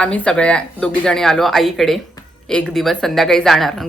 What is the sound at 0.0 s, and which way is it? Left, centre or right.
A woman's voice, centre.